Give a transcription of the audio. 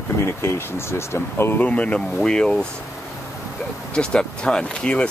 Communication system, aluminum wheels, just a ton. Keyless.